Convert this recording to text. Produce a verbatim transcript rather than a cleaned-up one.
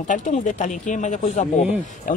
Tá? Ele tem uns detalhinhos aqui, mas é coisa boba. É um